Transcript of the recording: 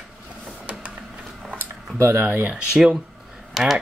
But yeah, shield, axe.